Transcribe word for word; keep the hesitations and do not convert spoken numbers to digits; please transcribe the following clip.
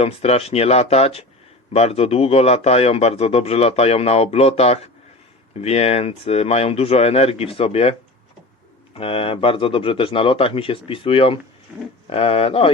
Strasznie latać, bardzo długo latają, bardzo dobrze latają na oblotach, więc mają dużo energii w sobie. Bardzo dobrze też na lotach mi się spisują. No.